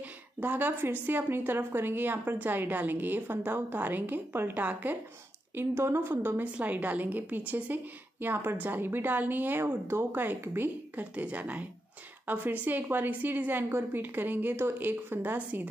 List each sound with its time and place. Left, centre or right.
0.0 s a woman's voice: right
6.4 s a woman's voice: right